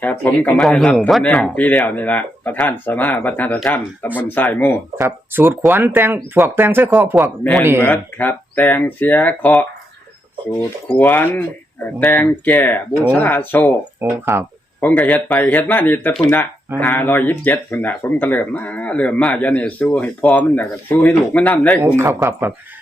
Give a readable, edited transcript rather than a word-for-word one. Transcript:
ครับ ผมก็มาได้รับตำแหน่งปีแล้วนี่ละ ประธานสภาวัฒนธรรมตำบลทรายมูล ครับ สูตรขวัญแต่ง พวกแต่งเสียเคราะห์ พวกหมู่นี้ แม่นเบิดครับ แต่งเสียเคราะห์ สูตรขวัญ แต่งแก้ บูชาโชค โอ้ ครับ ผมก็เฮ็ดไปเฮ็ดมานี่แต่พุ้นนะ 527 พุ้นนะ ผมก็เริ่มมา เริ่มมา เดี๋ยวนี้สู่ให้พ่อมันน่ะ ก็สู่ให้ลูกมันนำได้ โอ้ ครับ ครับ ครับ